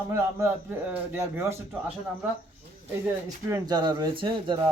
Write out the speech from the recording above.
আমরা dear viewers একটু আসেন, আমরা এই যে স্টুডেন্ট যারা রয়েছে, যারা।